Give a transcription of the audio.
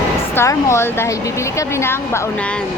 Star Mall dahil bibili kami ng baunan.